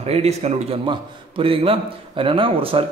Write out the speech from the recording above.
Radius கண்டுபிடிக்கணுமா? புரியுதுங்களா? என்னென்னா ஒரு.